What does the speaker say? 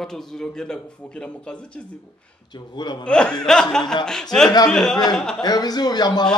Tozula ogenda kufuukira mukazi kizibu. Kyova olaba sirina bintu ebyo, ebizibu byammwe.